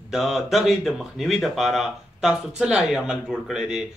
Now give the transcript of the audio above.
د دغې د مخنیوي دپاره تاسو څه لایحه عمل جوړ کړی دی؟